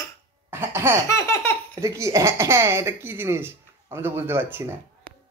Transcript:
হ্যাঁ, এটা কি? হ্যাঁ, এটা কি জিনিস আমি তো বুঝতে পারছি না।